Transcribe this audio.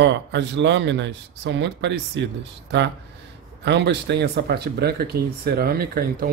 Ó, as lâminas são muito parecidas, tá? Ambas têm essa parte branca aqui em cerâmica, então